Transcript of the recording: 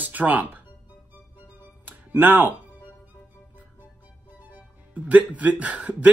Trump. Now, they